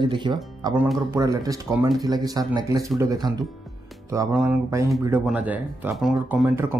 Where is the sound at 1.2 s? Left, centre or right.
Centre.